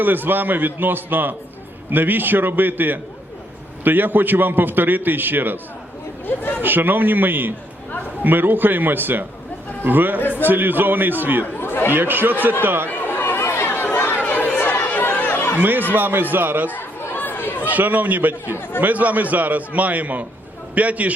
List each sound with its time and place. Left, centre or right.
0.0 s a man's voice: right
6.2 s speech: left
6.6 s a man's voice: right
10.2 s speech: left
10.4 s a man's voice: right
11.5 s chatter: left
11.9 s speech: right
12.9 s chatter: left
15.5 s a man's voice: right
16.6 s chatter: left
17.7 s a man's voice: right